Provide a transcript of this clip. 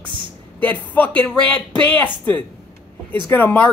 That fucking rat bastard is gonna mark.